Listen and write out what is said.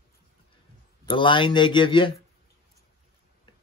The line they give you.